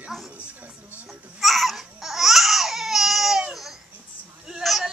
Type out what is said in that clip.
Endless, kind of, sort of.